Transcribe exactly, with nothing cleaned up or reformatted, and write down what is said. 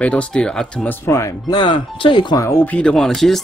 Battle Steel Optimus Prime。那这一款 O P 的话呢，其实。